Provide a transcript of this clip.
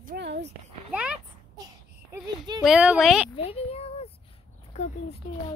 Rose. That's if you did Wait, wait, wait. Videos, cooking studio.